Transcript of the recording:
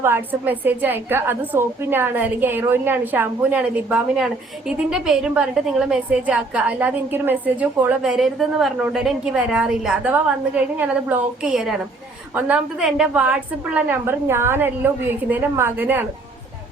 WhatsApp message അയക്കുക. അത് സോപ്പിനാണ്, അല്ലെങ്കിൽ ഹെയർ ഓയിലിനാണ്, ഷാമ്പൂവിനാണ്, ലിബാമിനാണ്, ഇതിന്റെ പേരും പറഞ്ഞിട്ട് നിങ്ങൾ മെസ്സേജ് ആക്കുക. അല്ലാതെ എനിക്കൊരു മെസ്സേജോ കോളോ വരരുതെന്ന് പറഞ്ഞുകൊണ്ട് തന്നെ എനിക്ക് വരാറില്ല. അഥവാ വന്നു കഴിഞ്ഞാൽ ഞാനത് ബ്ലോക്ക് ചെയ്യാനാണ്. ഒന്നാമത്തത്, എന്റെ വാട്സപ്പുള്ള നമ്പർ ഞാനല്ല ഉപയോഗിക്കുന്നത്, എന്റെ മകനാണ്.